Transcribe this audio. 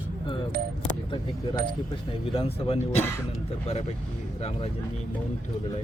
आता एक राजकीय प्रश्न आहे. विधानसभा निवडणुकीनंतर बऱ्यापैकी रामराजेंनी मौन ठेवलेलं आहे.